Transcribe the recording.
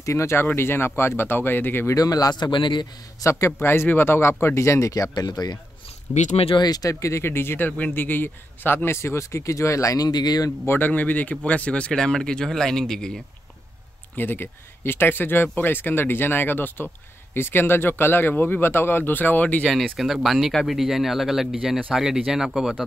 तीनों चारों डिजाइन आपको आज बताऊंगा। ये देखिए वीडियो में लास्ट तक बने रहिए, सबके प्राइस भी बताऊंगा आपको। डिजाइन देखिए आप पहले तो, ये बीच में जो है इस टाइप की देखिए डिजिटल प्रिंट दी गई है, साथ में सिरोस्की की जो है लाइनिंग दी गई है। बॉर्डर में भी देखिए पूरा सिरोस्की डायमंड की जो है लाइनिंग दी गई है। ये देखिए इस टाइप से जो है पूरा इसके अंदर डिजाइन आएगा दोस्तों। इसके अंदर जो कलर है वो भी बताऊंगा, और दूसरा और डिजाइन है इसके अंदर, बांधनी का भी डिजाइन है, अलग अलग डिजाइन है, सारे डिजाइन आपको बता।